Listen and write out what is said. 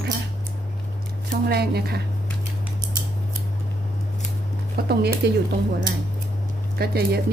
ค่ะ ช่องแรกเนี่ยค่ะ เพราะตรงนี้จะอยู่ตรงหัวไหล่ ก็จะเยอะ